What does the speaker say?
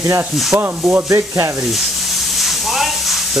You can have some fun, boy. Big cavities. What? So